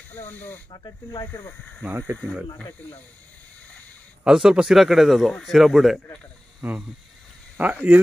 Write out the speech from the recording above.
ಅಲ್ಲೇ ಒಂದು 4-5 ತಿಂಗಳು ಹಾಕಿರ್ಬೇಕು. 4-5 ತಿಂಗಳು. 4-5 ತಿಂಗಳು. ಅದು ಸ್ವಲ್ಪ ಸಿರಾ ಕಡೆದು, ಅದು ಸಿರಾ ಬುಡೆ. ಹಾಂ ಹಾಂ.